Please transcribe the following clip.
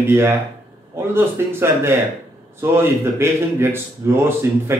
All those things are there. So if the patient gets those infections,